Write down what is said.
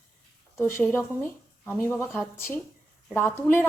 তো সেই রকমই আমি বাবা খাচ্ছি। রাতুলের।